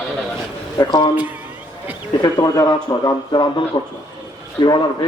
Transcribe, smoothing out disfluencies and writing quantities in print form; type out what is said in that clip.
এখন এখানে তোমরা যারা আছো, যারা আন্দোলন করছো, you all are.